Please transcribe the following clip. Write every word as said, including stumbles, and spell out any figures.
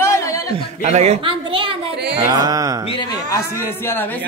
¿Anda qué? Andrea anda detrás. Ah. Míreme, así decía la vez.